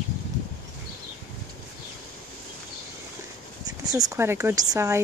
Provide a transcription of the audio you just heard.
So this is quite a good size.